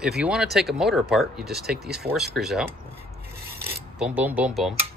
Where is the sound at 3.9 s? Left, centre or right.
Centre.